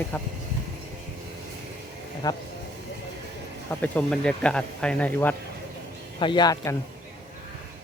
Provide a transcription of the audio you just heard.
ครับ นะครับ เข้าไปชมบรรยากาศภายในวัด พระญาติกัน